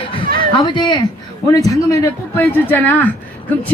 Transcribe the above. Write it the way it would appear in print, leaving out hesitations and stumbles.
아버지 오늘 장금이를 뽀뽀해줬잖아. 그럼.